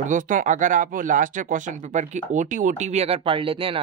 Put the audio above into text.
और दोस्तों अगर आप last question paper की OT भी अगर पढ़ लेते हैं ना।